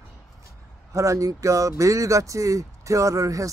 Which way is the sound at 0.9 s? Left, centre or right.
Right.